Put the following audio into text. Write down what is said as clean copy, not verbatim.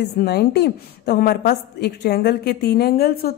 90। तो हमारे पास एक ट्रायंगल के तीन एंगल्स होते।